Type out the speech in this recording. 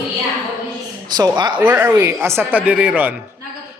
So, where are we? Asa ta diri ron?